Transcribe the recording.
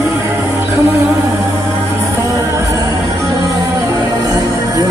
Come along.